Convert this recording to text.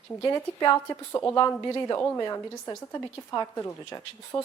Şimdi genetik bir altyapısı olan biriyle olmayan birisi arasında tabii ki farklar olacak. Şimdi